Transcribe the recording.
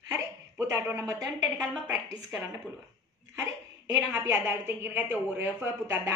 හරි? පුතාට ඕන මෙතනට එනකල්ම ප්‍රැක්ටිස් කරන්න පුළුවන්. හරි? එහෙනම් අපි අද අලුතෙන් ඉගෙන ගත්තේ ඕ ර ෆ පුතා.